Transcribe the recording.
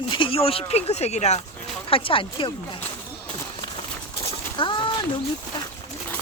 근데 이 옷이 핑크색이라 같이 안 튀어본다. 아, 너무 예쁘다.